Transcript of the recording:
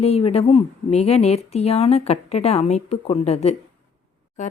விடவும் மிக நேர்த்தியான கட்டட அமைப்பு கொண்டது.